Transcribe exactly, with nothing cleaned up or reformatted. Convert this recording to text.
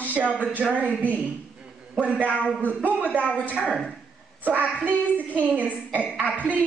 Shall the journey be? When thou when wilt thou return? So I pleased the king and, and I pleased.